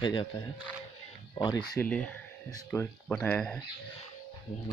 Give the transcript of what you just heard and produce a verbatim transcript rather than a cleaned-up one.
जाता है और इसीलिए इसको एक बनाया है।